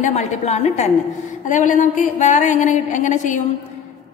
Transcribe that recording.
Multiple ആണ് 10. അതേപോലെ നമുക്ക് വേറെ എങ്ങനെ ചെയ്യും?